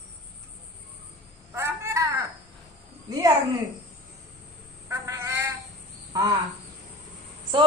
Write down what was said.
നീ ഇറങ്ങ്. ആ. സോ.